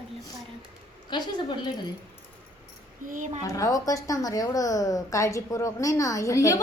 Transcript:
कशाचं पडलंय का ते? अहो, कस्टमर एवढं काळजीपूर्वक नाही ना हे आणि हे.